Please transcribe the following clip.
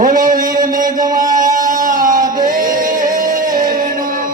બોલો વીર મેઘમાયા દેવનું.